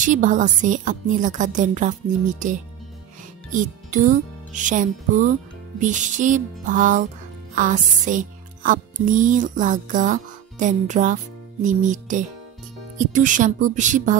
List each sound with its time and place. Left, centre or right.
0.0 s a woman's voice: right
7.5 s music: right
11.6 s a woman's voice: right